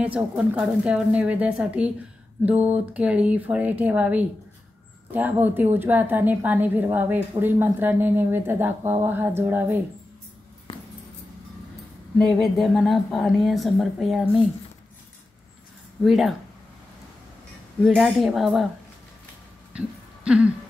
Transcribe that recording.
चौकोन काढून त्यावर नैवेद्यासाठी दूध, केळी, फळे ठेवावी. त्याभोवती उजव्या हाताने पाणी फिरवावे. पुढील मंत्राने नैवेद्य दाखवावा. हात जोडावे. नैवेद्य मना पानीय समर्पयामी. विडा ठेवावा.